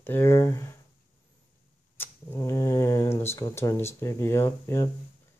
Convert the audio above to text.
There. And let's go turn this baby up. Yep.